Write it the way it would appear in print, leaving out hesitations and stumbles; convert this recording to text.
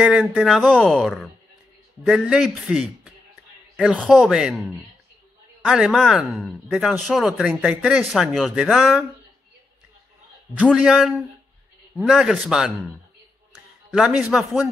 El entrenador del Leipzig, el joven alemán de tan solo 33 años de edad, Julian Nagelsmann. La misma fuente.